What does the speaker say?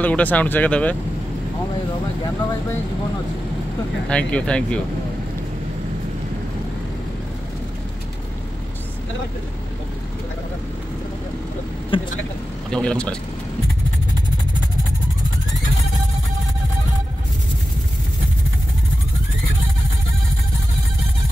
ଗୋଟେ sound check ଦେବେ। ହଁ ଭାଇ, ଜ୍ଞାନ ଭାଇ ପାଇଁ ଜୀବନ ଅଛି। Thank you, thank you.